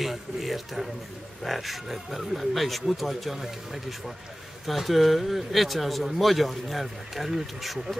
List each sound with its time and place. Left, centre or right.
0.0 s speech: centre